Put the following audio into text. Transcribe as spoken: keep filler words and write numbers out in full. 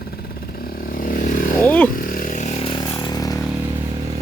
โอ้